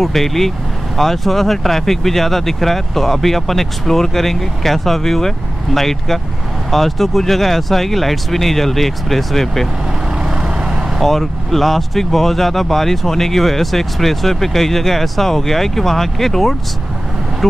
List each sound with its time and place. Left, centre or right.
0.0 s speech: centre
10.2 s vehicle: right
11.0 s speech: centre